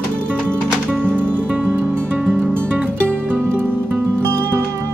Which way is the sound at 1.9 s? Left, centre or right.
Right.